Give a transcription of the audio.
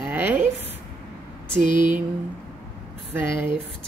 5, 10, 15.